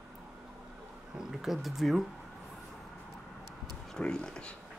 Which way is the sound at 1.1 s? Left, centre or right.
Centre.